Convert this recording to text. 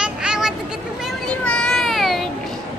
And I want to go to Family Mart.